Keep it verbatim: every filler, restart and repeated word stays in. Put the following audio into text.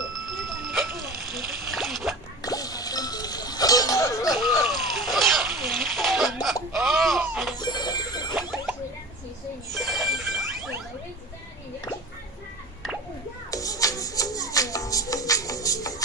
那个那个我，你就是要你按那个 button 的时候，它就会。有那个里面是倒计时的，它就随时亮起，所以你按按我的位置在哪里，你要去按它。我要，它进来了。